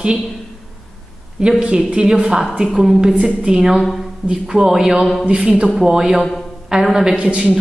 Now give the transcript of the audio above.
Gli occhietti li ho fatti con un pezzettino di cuoio, di finto cuoio. Era una vecchia cintura.